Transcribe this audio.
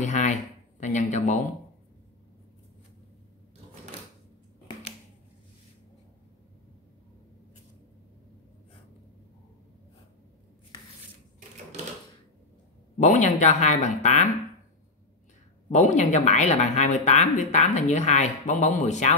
2, ta nhân cho 4. 4 nhân cho 2 bằng 8. 4 nhân cho 7 là bằng 28, viết 8 ta nhớ 2, 4 4 16.